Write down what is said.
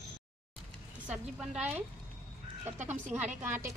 सब्जी बन रहा है तब तक हम सिंघाड़े का आटे।